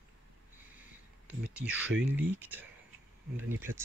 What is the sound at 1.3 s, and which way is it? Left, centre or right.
Speech, centre.